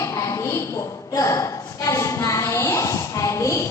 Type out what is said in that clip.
Helicopter. क्या लिखना है?